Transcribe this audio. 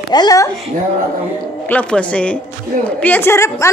Halo. Klobose. Piye jare?